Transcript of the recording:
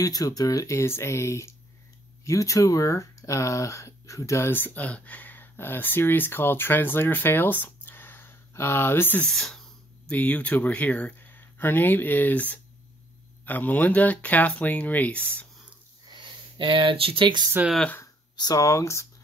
YouTube, there is a YouTuber who does a series called Translator Fails. This is the YouTuber here. Her name is Malinda Kathleen Reese. And she takes songs.